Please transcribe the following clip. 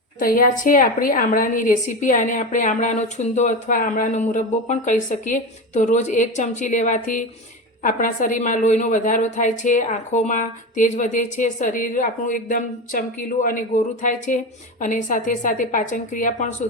તૈયાર છે આપણી આમળાની રેસીપી. આને આપણે આમળાનો છુંદો અથવા આમળાનો મુરબ્બો પણ કહી શકીએ. તો રોજ એક ચમચી લેવાથી આપણા શરીરમાં લોહીનો વધારો થાય છે, આંખોમાં તેજ વધે છે, શરીર આપણું એકદમ ચમકીલું અને ગોરું થાય છે અને સાથે સાથે પાચન ક્રિયા પણ.